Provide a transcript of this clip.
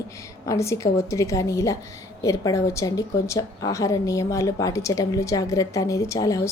మానసిక ఒత్తిడి కానీ ఇలా ఏర్పడవచ్చండి. కొంచెం ఆహార నియమాలు పాటించడంలో జాగ్రత్త అనేది చాలా అవసరం.